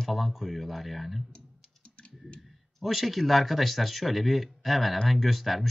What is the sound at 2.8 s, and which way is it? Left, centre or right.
Speech, centre.